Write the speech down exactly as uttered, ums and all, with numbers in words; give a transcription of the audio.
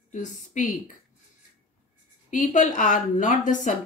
To speak. People are not the subject.